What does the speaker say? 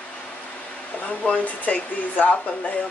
And I'm going to take these off and lay them